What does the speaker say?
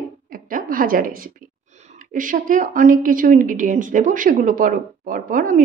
একটা ভাজা রেসিপি। এর সাথে অনেক কিছু ইনগ্রিডিয়েন্টস দেবো, সেগুলো পরপর আমি।